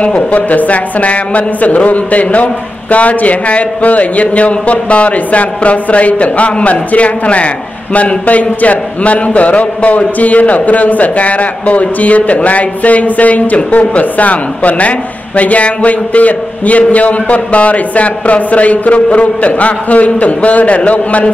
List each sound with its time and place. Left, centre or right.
0.0 s speech: left